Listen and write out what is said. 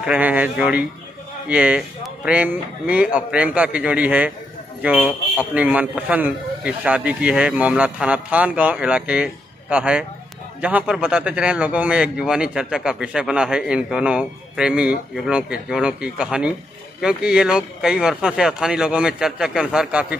रहे हैं जोड़ी, ये प्रेमी और प्रेमिका की जोड़ी है जो अपनी मनपसंद की शादी की है। मामला थाना थानगांव इलाके का है, जहां पर बताते चले लोगों में एक जुबानी चर्चा का विषय बना है इन दोनों प्रेमी युगलों के जोड़ों की कहानी, क्योंकि ये लोग कई वर्षों से स्थानीय लोगों में चर्चा के अनुसार काफ़ी।